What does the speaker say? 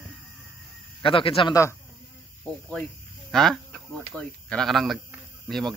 Kato kinsa man to? Bukoy. Ha? Bukoy. Kanang nag nihimog.